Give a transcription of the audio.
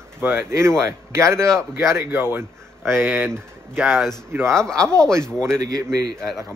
But anyway, got it up, got it going. And guys, you know, I've always wanted to get me like a